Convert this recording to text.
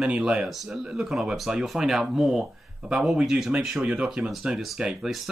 Many layers. Look on our website, you'll find out more about what we do to make sure your documents don't escape. They